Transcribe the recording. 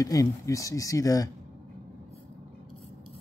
In, you see the.